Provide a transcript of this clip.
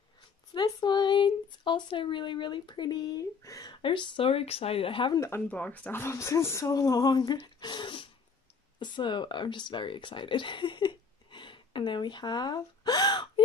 It's this one. It's also really, really pretty. I'm so excited. I haven't unboxed albums in so long. So I'm just very excited. And then we have